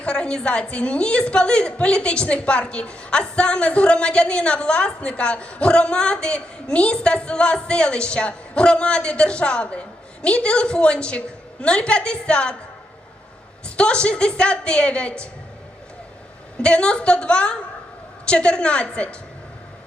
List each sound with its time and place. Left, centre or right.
0.0 s a woman's voice: centre
13.7 s a woman's voice: centre
16.6 s a woman's voice: centre